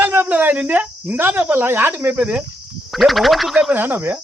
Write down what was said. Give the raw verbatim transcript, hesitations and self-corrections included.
మేపలేదా నిన్నే? ఇంకా మేపాలా? యాటి మేపేది? ఏం భగవంతుడు అయిపోయినా నవ్వే?